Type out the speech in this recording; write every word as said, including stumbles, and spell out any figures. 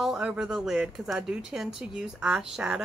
All over the lid, because I do tend to use eyeshadow.